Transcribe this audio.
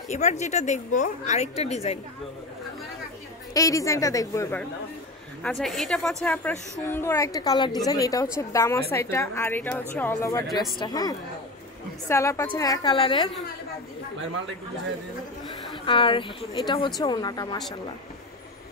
এবার যেটা দেখবো আরেকটা ডিজাইন, এই ডিজাইনটা দেখবো এবার। আচ্ছা, এটা পাচ্ছে আপনার সুন্দর একটা কালার ডিজাইন, এটা হচ্ছে দামা সাইডটা, আর এটা হচ্ছে অল ওভার ড্রেসটা। হ্যাঁ, সালোয়ার পাচ্ছেন এক কালারের, আর এটা হচ্ছে ওড়নাটা, মাশাআল্লাহ।